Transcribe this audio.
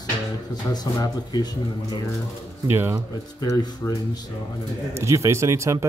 Because it has some application in the mirror. Yeah. But it's very fringe, so I didn't. Did you face any Temp?